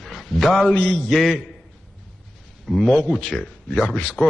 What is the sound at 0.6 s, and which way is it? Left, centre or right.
Speech, left.